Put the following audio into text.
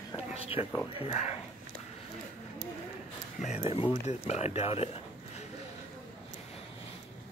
Let's check over here. Maybe they moved it, but I doubt it.